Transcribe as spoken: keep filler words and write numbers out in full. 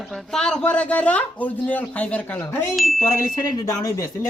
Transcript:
তারপরে গাইরা original fibre colour. এই তোরা গেলি ছেড়ে ডাউন হয়ে বেশ।